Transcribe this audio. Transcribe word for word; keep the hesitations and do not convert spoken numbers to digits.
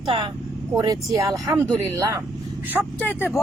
করেছি, আলহামদুলিল্লাহ। সবচাইতে।